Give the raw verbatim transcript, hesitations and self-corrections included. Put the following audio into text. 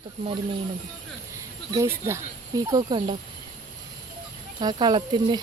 മാതിരി മെയിനത്. ഗൈസ്, ദാ പീക്കോക്ക് കണ്ടോ? ആ കളത്തിന്റെ.